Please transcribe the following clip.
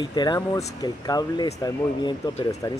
Reiteramos que el cable está en movimiento, pero está en